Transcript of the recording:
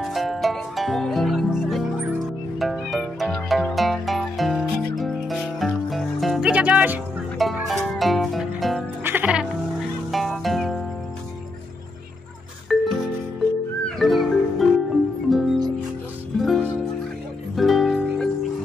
Good job, George.